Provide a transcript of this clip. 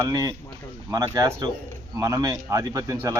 Colony మన caste మనమే ఆధిపత్యం.